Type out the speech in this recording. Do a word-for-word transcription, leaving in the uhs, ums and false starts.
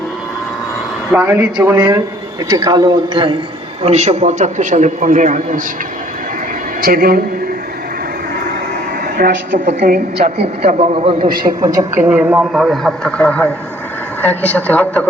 বাঙালি জীবনের একটি কালো অধ্যায় উনিশশো পঁচাত্তর সালের পনেরোই আগস্ট, যেদিন রাষ্ট্রপতি জাতির পিতা বঙ্গবন্ধু শেখ মুজিবকে নির্মমভাবে হত্যা করা হয়। একই সাথে হত্যা।